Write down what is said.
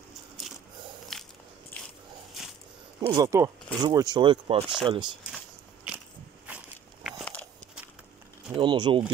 Ну, зато живой человек, пообщались. И он уже убежал.